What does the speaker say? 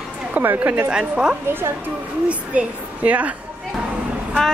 Guck mal, wir können jetzt einen vor. Nicht, ob du hustest. Ja.